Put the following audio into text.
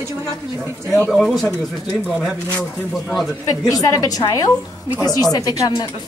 You were happy with 15? Yeah, I was happy with 15, but I'm happy now with 10.5. But is that a betrayal? Because you said the government before.